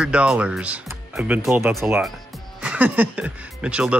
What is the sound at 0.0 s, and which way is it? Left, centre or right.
A man's voice, centre.